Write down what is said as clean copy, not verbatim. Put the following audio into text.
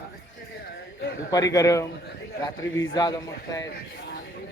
दुपारी गरम, रात्री विजा चमकतायत.